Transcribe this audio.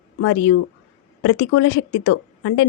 మరియు ప్రతికూల శక్తితో అంటే.